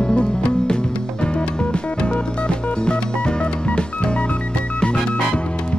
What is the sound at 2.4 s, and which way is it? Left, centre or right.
Music, left.